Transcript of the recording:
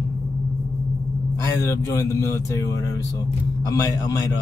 I ended up joining the military or whatever, so I might.